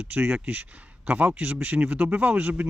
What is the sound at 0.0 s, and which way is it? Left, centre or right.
Speech, right.